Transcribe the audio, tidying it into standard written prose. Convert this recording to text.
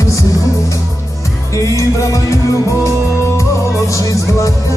Судьбу и про мою любовь, жизнь.